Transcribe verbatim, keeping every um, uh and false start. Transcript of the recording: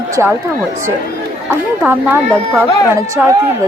ચાલતા હોય છે. અહીં ગામના લગભગ ત્રણ હજારથી.